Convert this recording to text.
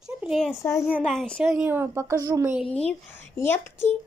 Всем привет, с вами Аня. Сегодня я вам покажу мои лепки.